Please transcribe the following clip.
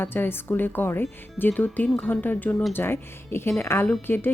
বাচ্চারা স্কুলে করে, যেহেতু 3 ঘন্টার জন্য যায়। এখানে আলু কেটে।